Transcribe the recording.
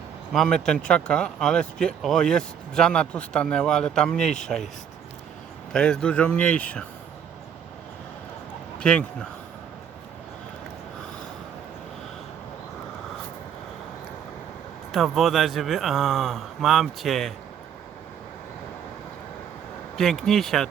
Mamy tęczaka, ale o, jest brzana tu stanęła, ale ta mniejsza jest. Ta jest dużo mniejsza. Piękna. Ta woda, żeby... A, mam cię. Pięknisia.